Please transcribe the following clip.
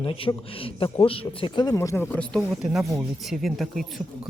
Також цей килим можна використовувати на вулиці. Він такий цупкий.